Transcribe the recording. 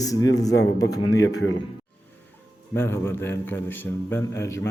Yıldızlama bakımını yapıyorum. Merhaba değerli kardeşlerim, ben Ercüment.